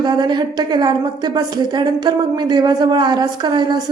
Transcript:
दादाने हट्ट केला आणि मग ते बसले. त्यानंतर मग मी देवाजवळ आरास करायला.